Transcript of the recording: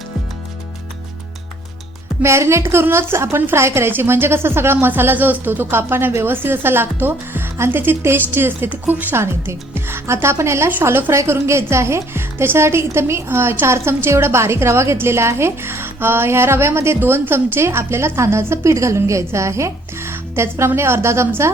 Marinate करूनच आपण fry करायची, म्हणजे कसं सगळा मसाला जो असतो तो कापांना व्यवस्थित असा लागतो आणि त्याची टेस्ट जी असते ती खूप छान येते. आता आपण याला शॅलो फ्राय करून घ्यायचं आहे. त्याच्यासाठी इथं मी 4 चमचे एवढा बारीक रवा घेतलेला आहे. ह्या रव्यामध्ये 2 चमचे आपल्याला तांदळाचं पीठ घालून घ्यायचं आहे. त्याचप्रमाणे अर्धा चमचा.